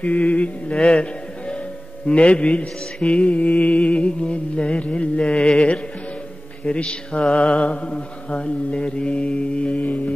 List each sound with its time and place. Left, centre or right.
0.0 s mantra: left
0.7 s mantra: centre
2.0 s mantra: left